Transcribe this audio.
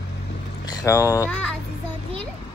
خب.